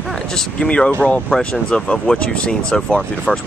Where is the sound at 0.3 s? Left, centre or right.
Centre.